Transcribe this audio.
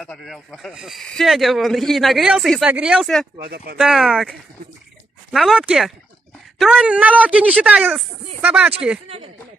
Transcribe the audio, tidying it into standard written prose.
Федя вон и нагрелся, и согрелся. Так. На лодке. Трое на лодке, не считая собачки.